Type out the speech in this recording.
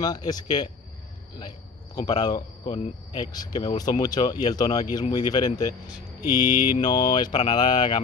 Es que, comparado con X, que me gustó mucho, y el tono aquí es muy diferente y no es para nada.